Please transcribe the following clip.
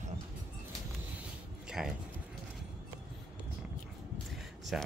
Okay. So.